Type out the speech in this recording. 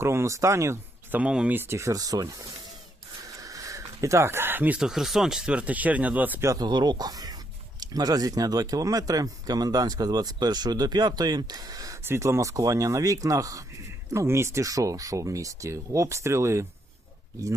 Стані в самому місті Херсоні. І так, місто Херсон, 4 червня 25 року. Межа зіткнення 2 км, комендантська з 21 до 5, світломаскування на вікнах. Ну, в місті що? Що в місті? Обстріли.